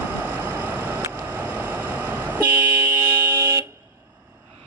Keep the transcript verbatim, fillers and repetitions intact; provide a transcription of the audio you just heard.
(no speech)